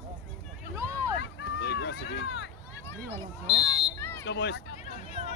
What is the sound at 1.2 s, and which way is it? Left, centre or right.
Run, left.